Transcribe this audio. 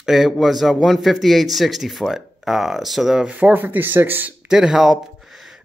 It was a 158 60 foot. So the 456 did help.